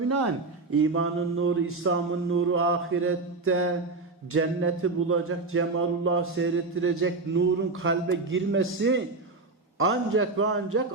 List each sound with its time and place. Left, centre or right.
0.1 s speech: right